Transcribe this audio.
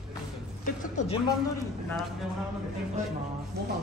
で、ちょっと順番通りに並んでもらうので点呼します。